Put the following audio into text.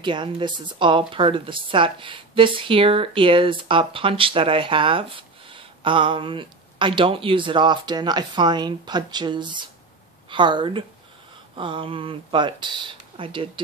Again, this is all part of the set. This here is a punch that I have. I don't use it often. I find punches hard, but I did.